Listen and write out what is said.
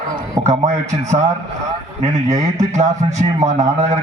ఒక అమ్మాయి వచ్చింది, సార్ నేను 8th class నుంచి మా నాన్న దగ్గర.